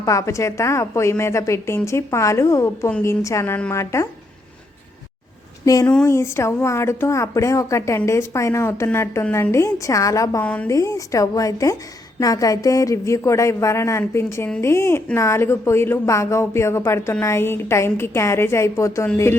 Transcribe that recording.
పాప చేత పొయ్యి మీద పెట్టించి పాలు పొంగించాను అనమాట. నేను ఈ స్టవ్ వాడుతూ అప్పుడే ఒక 10 డేస్ పైన అవుతున్నట్టుందండి. చాలా బాగుంది స్టవ్ అయితే. నాకైతే రివ్యూ కూడా ఇవ్వాలని అనిపించింది. 4 పొయ్యిలు బాగా ఉపయోగపడుతున్నాయి, టైంకి క్యారేజ్ అయిపోతుంది.